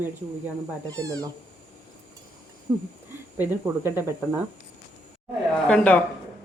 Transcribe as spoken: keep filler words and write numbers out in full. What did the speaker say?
മേടിച്ച് കുടിക്കാനൊന്നും പറ്റത്തില്ലല്ലോ. അപ്പം ഇതിന് കൊടുക്കട്ടെ പെട്ടെന്ന്. കണ്ടോ?